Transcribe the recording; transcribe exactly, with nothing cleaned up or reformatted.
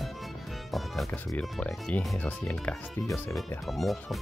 Vamos a tener que subir por aquí. Eso sí, el castillo se ve hermoso.